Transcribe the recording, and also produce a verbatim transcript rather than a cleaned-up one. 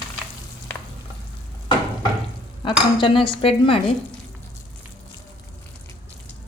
ಹಾಕ್ಕೊಂಡು ಚೆನ್ನಾಗಿ ಸ್ಪ್ರೆಡ್ ಮಾಡಿ.